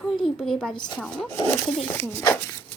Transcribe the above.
폴리브레 봐주세요. 이렇게 돼 있습니다.